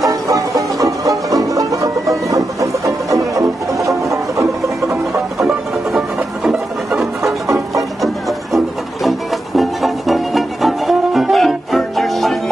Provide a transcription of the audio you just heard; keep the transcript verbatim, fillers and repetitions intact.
(no speech)